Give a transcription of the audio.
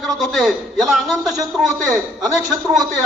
करत होते. याला अनंत शत्रू होते, अनेक शत्रू होते.